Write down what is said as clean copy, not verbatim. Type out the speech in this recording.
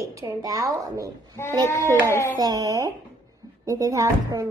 It turned out. Let me get it closer. This is how it turned.